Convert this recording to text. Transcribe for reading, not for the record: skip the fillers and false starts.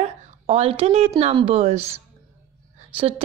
Alternate numbers. So